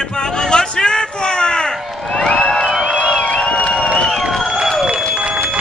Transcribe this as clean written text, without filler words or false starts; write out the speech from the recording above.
Pablo, let's hear it for her!